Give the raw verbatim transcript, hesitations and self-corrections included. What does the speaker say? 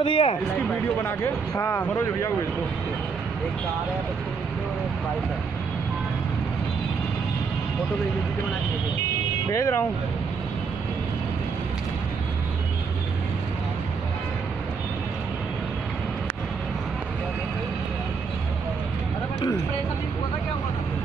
दिया इसकी वीडियो बना के हाँ मनोज भैया को भेज दो। एक कार है बच्चे नीचे और एक बाइक है। फोटो भेज, वीडियो बना के भेज रहा हूँ। अरे।